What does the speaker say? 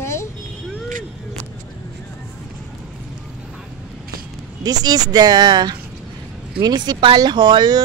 Okay. This is the Municipal Hall.